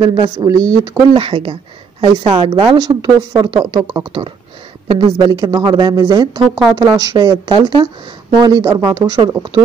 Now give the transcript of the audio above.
مسؤولية كل حاجة، هيساعدك ده علشان توفر طاقتك أكتر. بالنسبة لك النهاردة يا ميزان، توقعات العشرية الثالثة مواليد 14 أكتوبر.